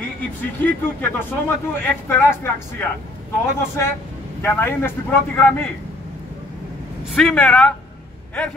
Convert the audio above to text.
Η ψυχή του και το σώμα του έχει τεράστια αξία. Το έδωσε για να είναι στην πρώτη γραμμή. Σήμερα έρχεται.